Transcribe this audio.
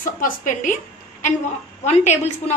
పసుపు అండి. And 1 table spoon.